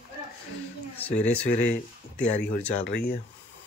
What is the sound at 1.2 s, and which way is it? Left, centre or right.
Speech, centre.